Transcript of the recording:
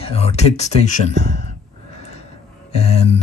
Or Tit Station. And